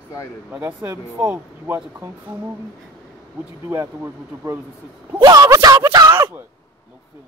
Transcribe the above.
Excited. Like I said before, you watch a kung fu movie, what you do afterwards with your brothers and sisters? What? No feeling.